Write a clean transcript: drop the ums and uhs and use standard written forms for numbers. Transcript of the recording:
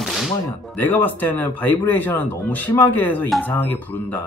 너무 많이 한다. 내가 봤을 때는 바이브레이션은 너무 심하게 해서 이상하게 부른다.